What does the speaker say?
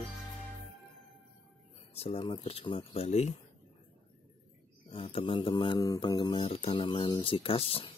Selamat berjumpa kembali teman-teman penggemar tanaman sikas.